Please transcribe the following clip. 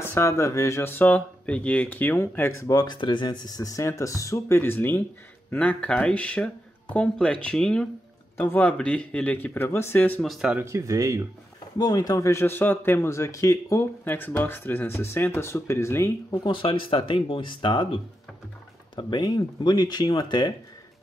Passada, veja só, peguei aqui um Xbox 360 Super Slim na caixa, completinho. Então vou abrir ele aqui para vocês, mostrar o que veio. Bom, então veja só, temos aqui o Xbox 360 Super Slim. O console está até em bom estado, tá bem bonitinho até.